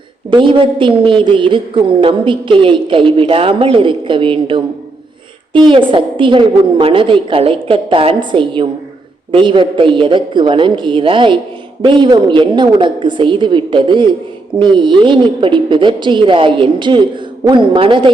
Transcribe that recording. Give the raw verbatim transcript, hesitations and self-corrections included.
தெய்வத்தின் மீது இருக்கும் நம்பிக்கையை கைவிடாமல் இருக்க வேண்டும். தீய சக்திகள் உன் மனதை கலைக்கத்தான் செய்யும். தெய்வத்தை எதற்கு வணங்குகிறாய்? தெய்வம் என்ன உனக்கு செய்துவிட்டது? நீ ஏன் இப்படி பிதற்றுகிறாய் என்று உன் மனதை.